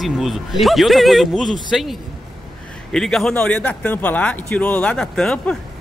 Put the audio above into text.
Muso. E outra coisa, o Muso sem... Ele agarrou na orelha da tampa lá e tirou lá da tampa.